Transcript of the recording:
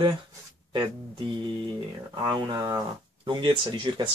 Ha una lunghezza di circa